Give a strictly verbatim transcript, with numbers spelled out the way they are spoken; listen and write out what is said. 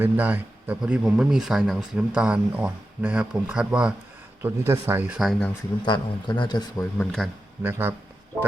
ล่นได้ แต่พอดีผมไม่มีสายหนังสีน้ำตาลอ่อนนะครับ ผมคาดว่าตัวนี้จะใส่สายหนังสีน้ำตาลอ่อนก็น่าจะสวยเหมือนกันนะครับ